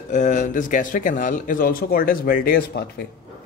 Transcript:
This gastric canal is also called as Waldeyer's pathway.